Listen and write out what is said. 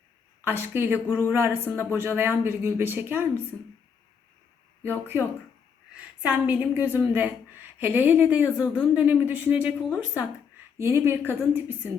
Aşkıyla gururu arasında bocalayan bir Gülbeşeker misin? Yok yok. Sen benim gözümde, hele hele de yazıldığın dönemi düşünecek olursak yeni bir kadın tipisin.